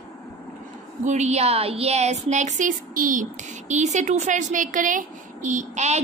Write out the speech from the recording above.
गुड़िया। Yes. Next is E. E से to friends make करें। E egg.